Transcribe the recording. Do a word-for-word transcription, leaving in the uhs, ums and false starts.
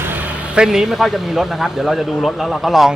เส้นนี้ไม่ค่อยจะมีรถนะครับ เดี๋ยวเราจะดูรถแล้วเราก็ลอง